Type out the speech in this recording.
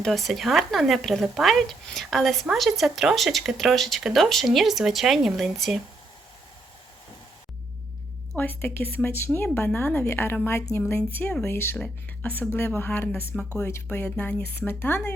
Досить гарно, не прилипають, але смажаться трошечки-трошечки довше, ніж звичайні млинці. Ось такі смачні бананові ароматні млинці вийшли. Особливо гарно смакують в поєднанні з сметаною.